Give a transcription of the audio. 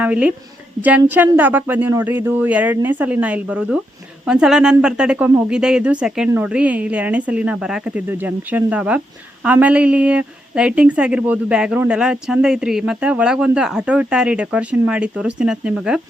ನಾವಿಲ್ಲಿ ಜಂಕ್ಷನ್ ದಾಬಾಕ್ ಬಂದೀವಿ ನೋಡ್ರಿ. ಇದು ಎರಡನೇ ಸಲ ನಾ ಇಲ್ಲಿ ಬರೋದು. ಒಂದ್ಸಲ ನನ್ನ ಬರ್ತಡೇಗೆ ಒಮ್ಮೆ ಹೋಗಿದ್ದೆ, ಇದು ಸೆಕೆಂಡ್ ನೋಡ್ರಿ. ಇಲ್ಲಿ ಎರಡನೇ ಸಲ ನಾ ಬರಾಕತ್ತಿದ್ದು ಜಂಕ್ಷನ್ ದಾಬಾ. ಆಮೇಲೆ ಇಲ್ಲಿ ಲೈಟಿಂಗ್ಸ್ ಆಗಿರ್ಬೋದು, ಬ್ಯಾಕ್ಗ್ರೌಂಡ್ ಎಲ್ಲ ಚಂದ ಐತ್ರಿ. ಮತ್ತು ಒಳಗೊಂದು ಆಟೋ ಇಟ್ಟಾರಿ, ಡೆಕೋರೇಷನ್ ಮಾಡಿ ತೋರಿಸ್ತೀನತ್ ನಿಮಗೆ.